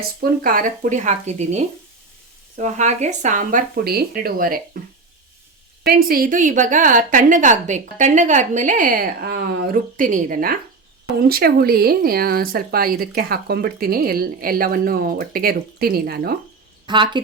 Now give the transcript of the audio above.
Spoon ಖಾರದ ಪುಡಿ ಹಾಕಿದ್ದೀನಿ. ಸೊ ಹಾಗೆ ಸಾಂಬಾರು ಪುಡಿ 2.5. ಫ್ರೆಂಡ್ಸ್, ಇದು ಇವಾಗ ತಣ್ಣಗಾಗಬೇಕು. ತಣ್ಣಗಾದ್ಮೇಲೆ ರುಬ್ತೀನಿ ಇದನ್ನು. ಹುಣಸೆ ಹುಳಿ ಸ್ವಲ್ಪ ಇದಕ್ಕೆ ಹಾಕ್ಕೊಂಡ್ಬಿಡ್ತೀನಿ. ಎಲ್ಲವನ್ನು ಒಟ್ಟಿಗೆ ರುಬ್ತೀನಿ ನಾನು. ಹಾಕಿ.